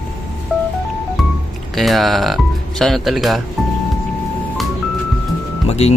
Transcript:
Kaya sana talaga maging